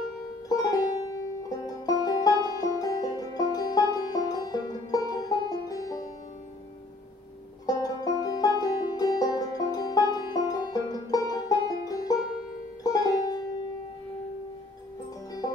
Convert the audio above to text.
(no speech)